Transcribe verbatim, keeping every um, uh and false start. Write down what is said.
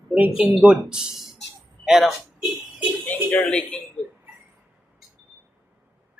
Licking Goods. Ayan o. Finger licking good.